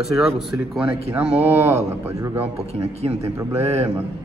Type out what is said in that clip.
Você joga o silicone aqui na mola, pode jogar um pouquinho aqui, não tem problema.